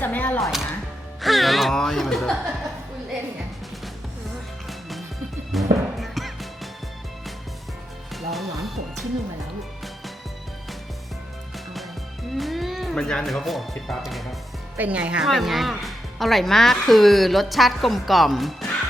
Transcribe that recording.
จะไม่อร่อยนะ อร่อยมันจะ คุณเล่นไงร้อนร้อนหัวชิ้นลงไปแล้วลูกเอาเลย บรรยายหน่อยครับผมคิดปลาเป็นไงครับ เป็นไงคะเป็นไง อร่อยมากคือรสชาติกลมกล่อม